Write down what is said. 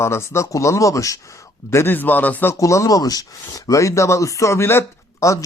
Manasında kullanılmamış. Deniz manasında kullanılmamış. Ve innema üstü'milet.